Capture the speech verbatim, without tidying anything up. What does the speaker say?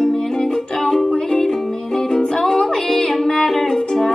Minute, don't wait a minute, it's only a matter of time.